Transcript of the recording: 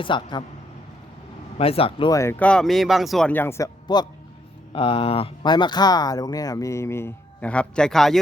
สักครับ ไม้สักด้วย ก็มีบางส่วนอย่างพวก ไม้มะค่าอะไรพวกนี้มีนะครับใจคายื่น